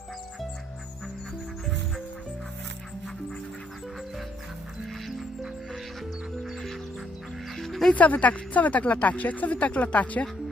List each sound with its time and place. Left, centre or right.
6.4 s music: centre
7.9 s speech: left